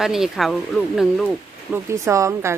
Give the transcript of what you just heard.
ตอนนี้เขาลูกหนึ่งลูก ลูกที่สองก็